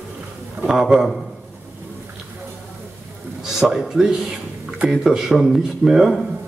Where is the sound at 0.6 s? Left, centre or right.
Centre.